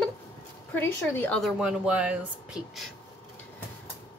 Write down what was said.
Pretty sure the other one was peach.